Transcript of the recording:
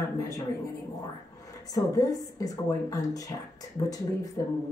Measuring anymore. So this is going unchecked, which leaves them